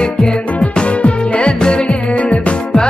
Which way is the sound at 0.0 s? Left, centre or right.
Left.